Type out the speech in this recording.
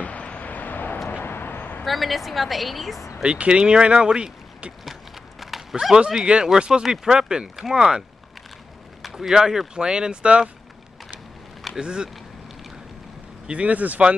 Reminiscing about the 80s? Are you kidding me right now? What are you? We're supposed to be getting. We're supposed to be prepping. Come on. You're out here playing and stuff. Is this? You think this is fun?